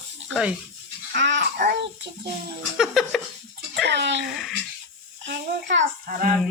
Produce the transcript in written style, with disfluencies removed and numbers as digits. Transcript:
কই? আর ওই ঠ্যাং খাও। সারা।